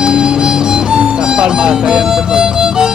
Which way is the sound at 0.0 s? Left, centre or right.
Centre.